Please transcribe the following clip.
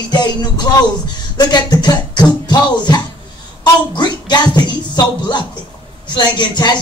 Day new clothes. Look at the cut coupe pose. Ha. On Greek, got to eat so bluffing. Slanging.